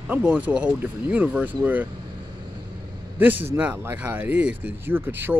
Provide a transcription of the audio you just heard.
I'm going to a whole different universe where this is not like how it is, because you're controlling.